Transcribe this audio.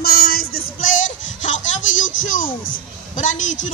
Minds displayed however you choose. But I need you to